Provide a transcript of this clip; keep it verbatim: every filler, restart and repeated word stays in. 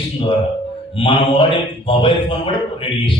ద్వారా మనం వాడే మొబైల్ ఫోన్ కూడా రేడియేషన్.